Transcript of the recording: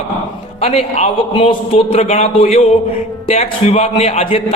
અને આવકનો સ્ત્રોત ગણાતો એવો ટેક્સ વિભાગને આજે.